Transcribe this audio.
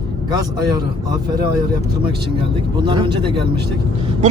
Gaz ayarı, AFR ayarı yaptırmak için geldik. Bundan önce de gelmiştik.